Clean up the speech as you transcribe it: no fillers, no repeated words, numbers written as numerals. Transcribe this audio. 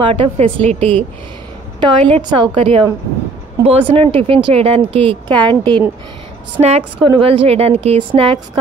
Water facility, toilet సౌకర్యం, భోజనం tiffin చేయడానికి క్యాంటీన్, స్నాక్స్ కొనుగోలు చేయడానికి స్నాక్స్.